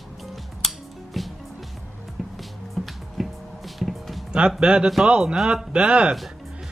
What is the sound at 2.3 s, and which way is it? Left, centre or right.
Music, centre.